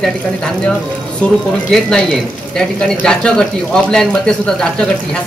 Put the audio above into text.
त्या ठिकाणी धान्य सुरू करून देत नाही आहेत. त्या ठिकाणी जाचक अटी ऑफलाईनमध्ये सुद्धा जाचक अटी ह्या.